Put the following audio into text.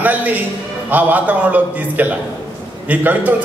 మనల్ని ఆ వాతావరణంలోకి తీసుకెళ్ళాలి. ఈ కవిత్వం.